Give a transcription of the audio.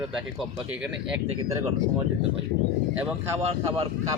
তাকে কমপক্ষে এখানে 1 থেকে 1.5 ঘন্টা সময় দিতে হয় এবং খাবার।